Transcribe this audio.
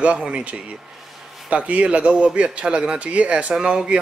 होनी चाहिए, ताकि ये लगा हुआ भी अच्छा लगना चाहिए। ऐसा ना हो कि।